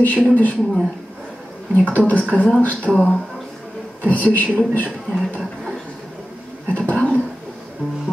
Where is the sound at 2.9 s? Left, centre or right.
Centre.